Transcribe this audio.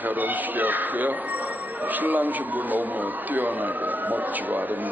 결혼식이었고요. 신랑 신부 너무 뛰어나게 멋지고 아름답게.